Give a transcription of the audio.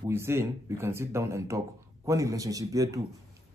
We saying we can sit down and talk. Kwani relationship yetu?